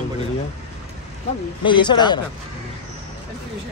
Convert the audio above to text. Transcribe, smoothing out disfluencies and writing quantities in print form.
बढ़िया। नहीं, ये साइड आया ना।